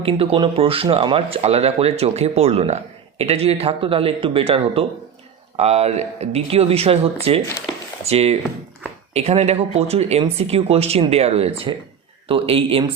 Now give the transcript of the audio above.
কিন্তু কোনো প্রশ্ন আমার আলাদা করে চোখে পড়লো না। এটা যদি থাকতো তাহলে একটু বেটার হতো। আর দ্বিতীয় বিষয় হচ্ছে যে এখানে দেখো প্রচুর এমসিকিউ কোশ্চিন দেয়া রয়েছে। তো এই।